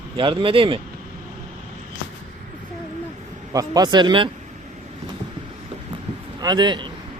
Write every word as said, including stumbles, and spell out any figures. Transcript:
Yardım edeyim mi? Bak, bas elime. Hadi.